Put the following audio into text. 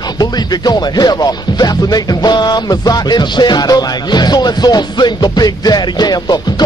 Believe you're gonna hear a fascinating rhyme as I enchant them. So let's all sing the Big Daddy anthem.